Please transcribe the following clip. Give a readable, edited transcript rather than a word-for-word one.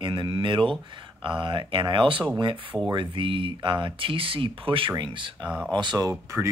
In the middle. And I also went for the TC Pushrings, also